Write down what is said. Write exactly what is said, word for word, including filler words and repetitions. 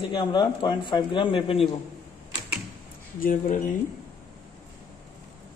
থেকে আমরা point five gram মেপে নিব, জিরো করে নিই।